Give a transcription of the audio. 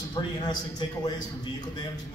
Some pretty interesting takeaways from vehicle damage.